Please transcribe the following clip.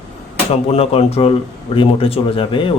সম্পূর্ণ কন্ট্রোল রিমোটে চলে যাবে।